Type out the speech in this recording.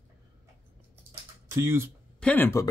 To use pen input.